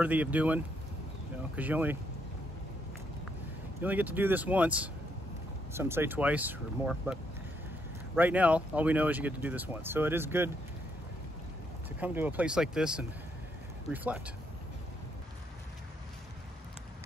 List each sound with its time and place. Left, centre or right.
0.0 s speech: centre
3.8 s speech: centre
8.2 s speech: centre
12.0 s speech: centre